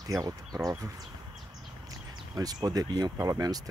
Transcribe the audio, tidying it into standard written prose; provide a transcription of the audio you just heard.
Ter a outra prova. Eles poderiam pelo menos.